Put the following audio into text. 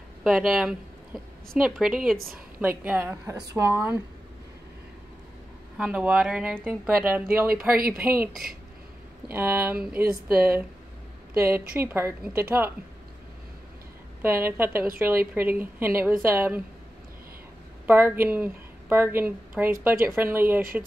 But isn't it pretty? It's like a swan on the water and everything. But the only part you paint is the tree part at the top. But I thought that was really pretty, and it was bargain price, budget friendly, I should